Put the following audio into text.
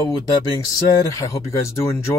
With that being said, I hope you guys do enjoy.